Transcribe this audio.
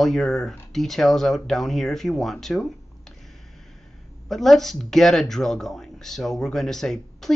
All your details out down here if you want to. But let's get a drill going. So we're going to say,